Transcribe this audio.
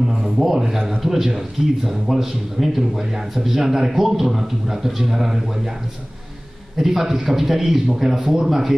Non vuole, la natura gerarchizza, non vuole assolutamente l'uguaglianza, bisogna andare contro natura per generare uguaglianza. E difatti il capitalismo, che è la forma che